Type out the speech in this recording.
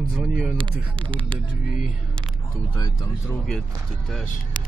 Dzwoniłem do tych kurde drzwi. Tutaj, tam drugie, tutaj też.